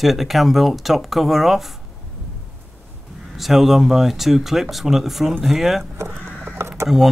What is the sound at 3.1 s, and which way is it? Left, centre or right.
Speech, centre.